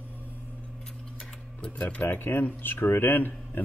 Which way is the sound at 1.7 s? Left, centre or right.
Left.